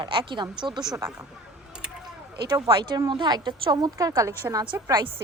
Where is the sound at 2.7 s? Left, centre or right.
Right.